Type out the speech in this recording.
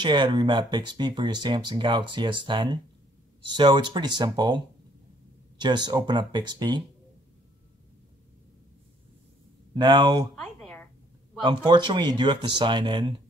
Show you how to remap Bixby for your Samsung Galaxy S10. So it's pretty simple. Just open up Bixby. Now, Hi there. Unfortunately, you do have to sign in.